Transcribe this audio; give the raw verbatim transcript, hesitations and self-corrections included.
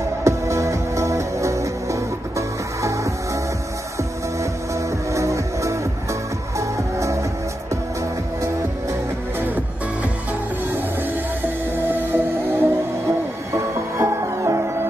(no speech)